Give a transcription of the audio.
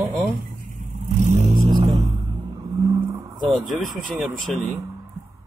O. Wszystko. Zobacz, gdzie byśmy się nie ruszyli.